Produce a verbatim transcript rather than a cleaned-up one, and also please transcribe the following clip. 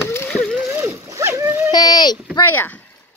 Hey, Freya.